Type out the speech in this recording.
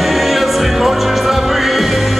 Если хочешь забыть.